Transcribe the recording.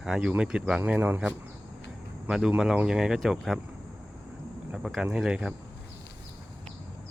หาอยู่ไม่ผิดหวังแน่นอนครับ มาดูมาลองยังไงก็จบครับ รับประกันให้เลยครับ